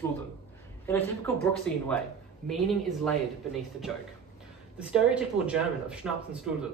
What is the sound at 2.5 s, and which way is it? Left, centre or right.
Speech, centre.